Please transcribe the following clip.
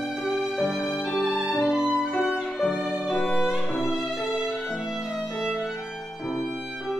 (no speech)